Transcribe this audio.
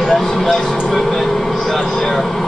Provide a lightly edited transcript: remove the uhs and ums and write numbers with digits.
That's some nice equipment you got there.